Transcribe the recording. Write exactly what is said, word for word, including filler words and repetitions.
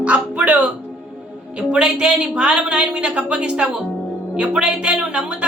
అప్పుడు ఎప్పుడైతే నీ భారమును ఆయన మీద అప్పగిస్తావో, ఎప్పుడైతే నువ్వు నమ్ముతావో.